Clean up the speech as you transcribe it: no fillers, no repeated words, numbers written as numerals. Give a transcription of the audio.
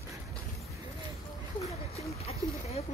손자들 지금 아침부터 에어컨.